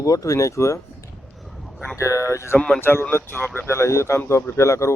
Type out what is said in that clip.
ગોઠવી નાખ્યું હે, કારણ કે હજી જમવાનું ચાલુ નથી થયું. આપણે પહેલાં એ કામ તો આપણે પહેલાં કરવું.